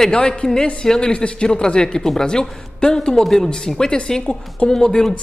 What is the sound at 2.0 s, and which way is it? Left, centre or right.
A man's voice, centre.